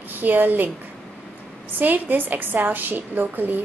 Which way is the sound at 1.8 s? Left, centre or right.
Right.